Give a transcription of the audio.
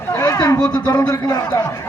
Election பூத்து திறந்திருக்குன்னு அர்த்தம்.